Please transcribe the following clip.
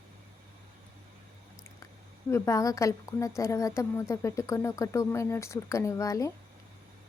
ఇవి బాగా కలుపుకున్న తర్వాత మూత పెట్టుకొని ఒక 2 మినిట్స్ ఉడకనివ్వాలి.